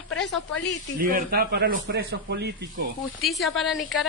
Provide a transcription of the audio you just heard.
Presos políticos. Libertad para los presos políticos. Justicia para Nicaragua.